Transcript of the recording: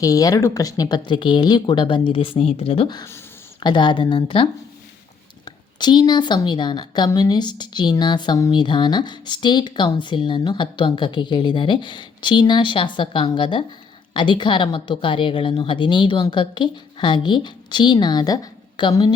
ಎರಡು ಪ್ರಶ್ನೆ ಪತ್ರಿಕೆಯಲ್ಲಿ ಕೂಡ ಬಂದಿದೆ ಸ್ನೇಹಿತರದು. ಅದಾದ ನಂತರ ಚೀನಾ ಸಂವಿಧಾನ, ಕಮ್ಯುನಿಸ್ಟ್ ಚೀನಾ ಸಂವಿಧಾನ ಸ್ಟೇಟ್ ಕೌನ್ಸಿಲ್ನನ್ನು 10 ಅಂಕಕ್ಕೆ ಕೇಳಿದ್ದಾರೆ. ಚೀನಾ ಶಾಸಕಾಂಗದ ಅಧಿಕಾರ ಮತ್ತು ಕಾರ್ಯಗಳನ್ನು 15 ಅಂಕಕ್ಕೆ, ಹಾಗೆ ಚೀನಾದ.